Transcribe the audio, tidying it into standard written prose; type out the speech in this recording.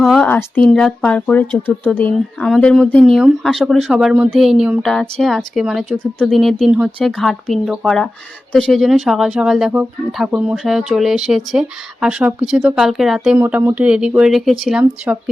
আজ 3 রাত পার করে চতুর্থ দিন। আমাদের মধ্যে নিয়ম, আশা করি সবার মধ্যে এই নিয়মটা আছে, আজকে মানে চতুর্থ দিনের দিন হচ্ছে ঘাট পিণ্ড করা। তো সেই জন্য সকাল সকাল দেখো ঠাকুর মশাইও চলে এসেছে। আর সব কিছু তো কালকে রাতে মোটামুটি রেডি করে রেখেছিলাম, সব।